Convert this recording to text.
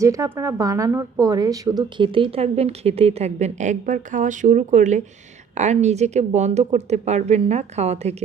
যেটা আপনারা বানানোর পরে শুধু খেতেই থাকবেন, খেতেই থাকবেন। একবার খাওয়া শুরু করলে আর নিজেকে বন্ধ করতে পারবেন না খাওয়া থেকে।